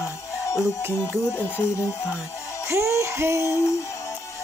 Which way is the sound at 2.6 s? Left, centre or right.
Right.